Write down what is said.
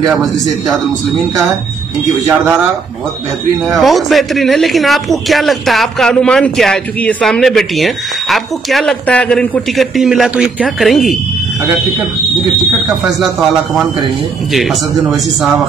India मजलिस इत्तेहादुल मुस्लिमीन का है। इनकी विचारधारा बहुत बेहतरीन है, बहुत बेहतरीन है। लेकिन आपको क्या लगता है, आपका अनुमान क्या है, क्योंकि ये सामने बैठी हैं, आपको क्या लगता है अगर इनको टिकट नहीं मिला तो ये क्या करेंगी? अगर टिकट, देखिए टिकट का फैसला तो आला कमान करेंगे। असदुद्दीन ओवैसी साहब।